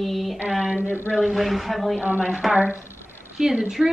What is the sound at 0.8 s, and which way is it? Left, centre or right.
Speech, right.